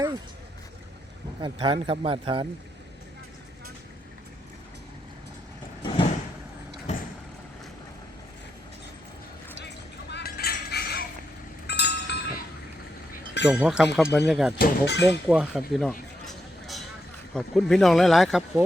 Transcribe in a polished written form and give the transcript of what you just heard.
มาตรฐานครับมาตรฐาน ช่วงหัวค่ำครับบรรยากาศช่วง6 โมงกว่าครับพี่น้อง ขอบคุณพี่น้องหลาย ๆ ครับผม